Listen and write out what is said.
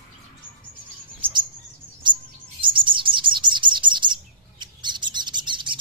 (no speech)